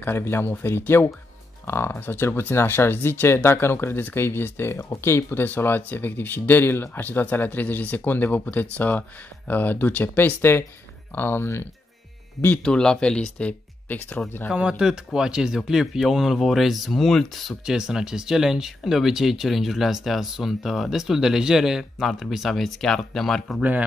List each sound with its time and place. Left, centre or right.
0.0 s speech: left
12.6 s speech: centre; by 14.2 s left
14.5 s a man's voice: centre
23.6 s speech: right